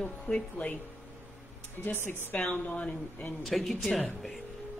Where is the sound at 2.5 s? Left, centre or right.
Left.